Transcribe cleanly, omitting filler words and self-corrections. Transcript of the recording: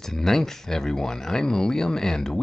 9th, everyone. I'm Liam, and we